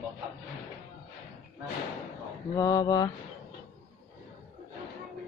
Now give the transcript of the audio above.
บ่ บ่